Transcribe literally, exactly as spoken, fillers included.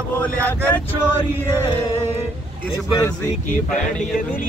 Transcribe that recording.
बोलिया कर छोरिए, इस बस्ती की बैंड ये दुनिया।